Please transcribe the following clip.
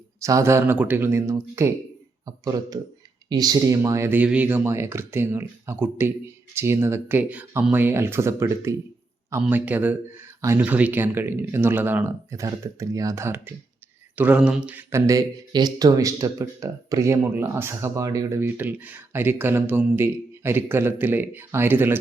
സാധാരണ കുട്ടികളിൽ നിന്നൊക്കെ അപ്പുറത്ത് ഈശ്വരീയമായ ദൈവികമായ കൃത്യങ്ങൾ ആ കുട്ടി ചെയ്യുന്നതൊക്കെ അമ്മയെ അത്ഭുതപ്പെടുത്തി. അമ്മയ്ക്കത് അനുഭവിക്കാൻ കഴിഞ്ഞു എന്നുള്ളതാണ് യഥാർത്ഥത്തിൽ യാഥാർത്ഥ്യം. തുടർന്നും തന്റെ ഏറ്റവും ഇഷ്ടപ്പെട്ട പ്രിയമുള്ള ആ സഹപാഠിയുടെ വീട്ടിൽ അരിക്കലം പൊന്തി അരിക്കലത്തിലെ അരി.